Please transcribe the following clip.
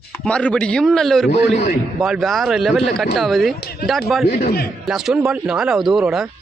மறுபடியும் நல்ல ஒரு பவுலிங். பால் வேற லெவலில் கட் ஆகுது. Dot ball. Last one ball. நாலாவது ஓவரோட.